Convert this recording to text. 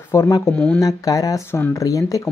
Forma como una cara sonriente.